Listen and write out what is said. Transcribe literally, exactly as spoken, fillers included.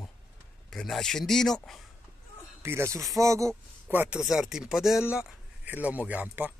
Prende l'accendino, pila sul fuoco, quattro sarti in padella e l'uomo campa.